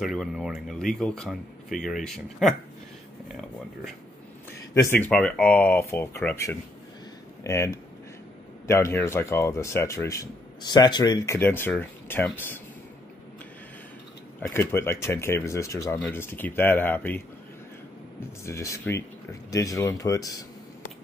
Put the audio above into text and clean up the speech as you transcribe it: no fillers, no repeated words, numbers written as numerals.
31 in the morning. Illegal configuration. Yeah, I wonder. This thing's probably all full of corruption. And down here is like all the saturated condenser temps. I could put like 10K resistors on there just to keep that happy. It's the discrete digital inputs.